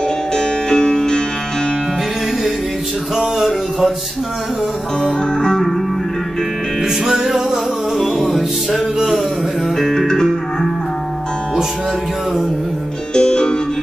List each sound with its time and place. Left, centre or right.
0.3 s music: centre
3.3 s a sound: centre
7.1 s music: centre
13.1 s music: centre